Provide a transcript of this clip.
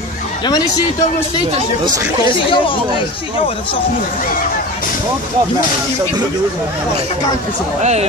Ja, maar nu zie je het ook nog steeds als je... Ik zie jou al, ik zie jou, dat is al genoeg. Kanker. Hey.